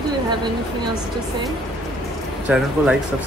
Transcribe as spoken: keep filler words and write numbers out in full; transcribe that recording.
Do you have anything else to say? Channel को like.